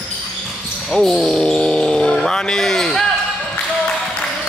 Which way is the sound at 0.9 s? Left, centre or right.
Centre.